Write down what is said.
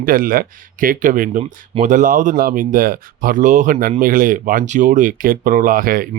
அல்ல, கேட்க வேண்டும். முதலாவது நாம் இந்த பரலோக நன்மைகளை வாஞ்சியோடு கேட்பவர்களாக.